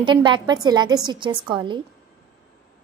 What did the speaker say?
And back parts ఇలాగే stitch చేసుకోవాలి.